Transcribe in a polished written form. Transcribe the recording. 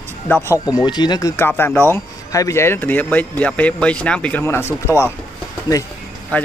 1066G ហ្នឹងគឺកប់តែម្ដងហើយ VGA នឹងធានា3រយៈពេល3ឆ្នាំពីក្រុមហ៊ុន ASUS ផ្ទាល់នេះ។